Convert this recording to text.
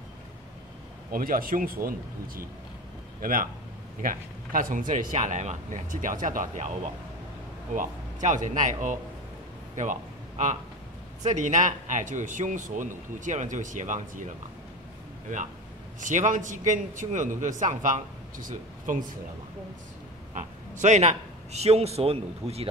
我们叫胸锁乳突肌，有没有？你看它从这里下来嘛，你看这条这大条，有无？有无？这有一个耐凹，对吧？啊，这里呢，哎，就有胸锁乳突肌，这样就斜方肌了嘛，有没有？斜方肌跟胸锁乳突上方就是风池了嘛，啊，所以呢，胸锁乳突肌的。